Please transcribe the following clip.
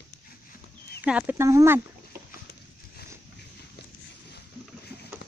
Lapit na mahuman.